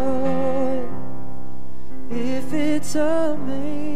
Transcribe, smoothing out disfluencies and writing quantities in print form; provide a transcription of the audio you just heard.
If it's amazing.